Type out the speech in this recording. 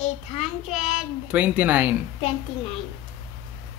800 29. 29.